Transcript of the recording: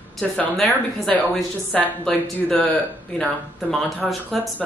to film there because I always just do the, you know, the montage clips, but